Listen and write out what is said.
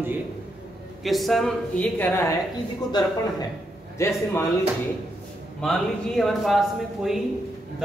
Question ये कह रहा है कि देखो दर्पण है, जैसे मान लीजिए हमारे पास में कोई।